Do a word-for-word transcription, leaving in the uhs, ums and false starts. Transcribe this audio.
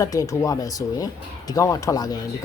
Setting ထိုးရမယ်ဆိုရင်ဒီကောင်ကထွက်လာခဲ့ရင်ဒီ